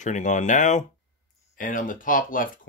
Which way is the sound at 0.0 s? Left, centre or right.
Left.